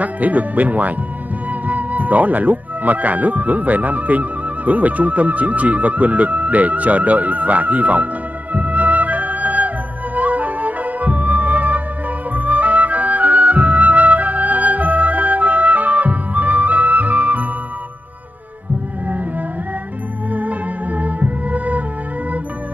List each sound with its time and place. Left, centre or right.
0.0 s speech: right
8.5 s music: right
20.3 s music: right